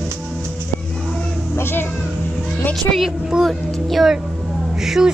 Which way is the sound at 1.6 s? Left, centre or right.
Left.